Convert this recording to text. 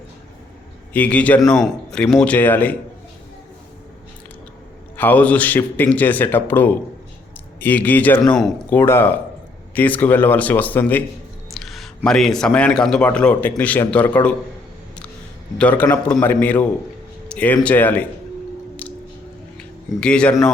ఈ గీజర్ను రిమూవ్ చేయాలి. House shifting చేసేటప్పుడు ఈ గీజర్ను కూడా తీసుకువెళ్ళవలసి వస్తుంది. మరి సమయానికి అందుబాటులో టెక్నీషియన్ దొరకడు. దొరకనప్పుడు మరి మీరు ఏం చేయాలి? గీజర్ను.